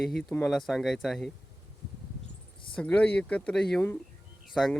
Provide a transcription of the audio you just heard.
हेही तुम्हाला सांगायचं आहे. सगळं एकत्र येऊन सांग.